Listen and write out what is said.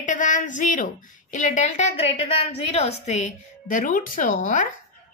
Than 0. ఇలా delta greater than 0 వస్తే the roots are.